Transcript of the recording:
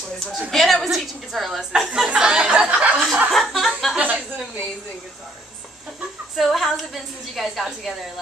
And I was teaching guitar lessons on the side. She's an amazing guitarist. So how's it been since you guys got together?